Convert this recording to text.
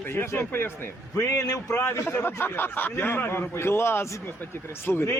Я ж вам пояснив. Ви не вправі це робити. Ви не вправі робити. Клас! Згідно статті 30. Слухайте.